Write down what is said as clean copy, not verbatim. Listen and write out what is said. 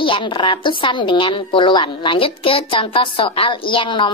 Ratusan dengan puluhan. Lanjut ke contoh soal yang nomor